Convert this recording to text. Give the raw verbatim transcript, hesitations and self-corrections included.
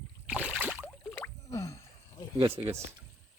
গেছে গেছে।